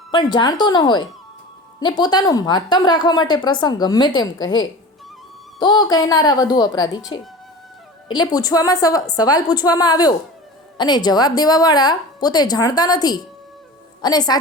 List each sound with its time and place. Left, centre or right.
0.1 s a woman's voice: centre
8.1 s a woman's voice: centre